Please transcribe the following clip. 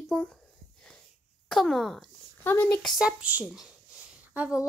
People? Come on, I'm an exception. I have a